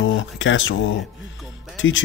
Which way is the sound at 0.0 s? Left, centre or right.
Left.